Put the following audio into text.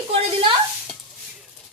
করে দিল।